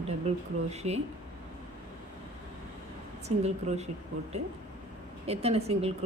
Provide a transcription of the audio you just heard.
Double crochet, single crochet போட்டு எத்தனை single.